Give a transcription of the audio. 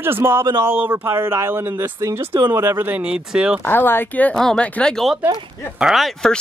Just mobbing all over Pirate Island in this thing, just doing whatever they need to. I like it. Oh man, can I go up there? Yeah. All right, first